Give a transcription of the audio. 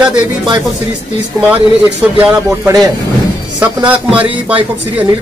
Devi wife of Shri Satish Kumar, इन्हें 111 vote पड़े हैं। Sapna Kumari wife of Shri Anil.